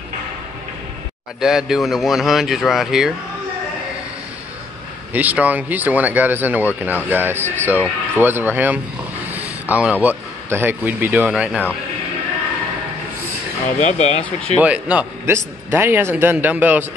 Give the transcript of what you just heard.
My dad doing the 100s right here. He's strong. He's the one that got us into working out, guys. So if it wasn't for him, I don't know what the heck we'd be doing right now. I'll be honest with you. But no, this daddy hasn't done dumbbells.